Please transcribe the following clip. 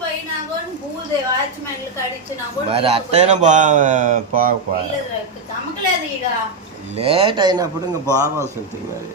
పోయినా కూడా బూది వాచ్మెన్లు కడిచినా కూడా. మరి అట్టయినా పోకపో. తమకలేదు ఇక. లేట్ అయినప్పుడు ఇంకా పోవాల్సి ఉంటుంది మరి.